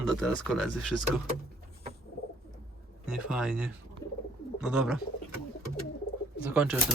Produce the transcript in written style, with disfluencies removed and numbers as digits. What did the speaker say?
Teraz, koledzy, wszystko. Nie fajnie. No dobra. Zakończę już ten.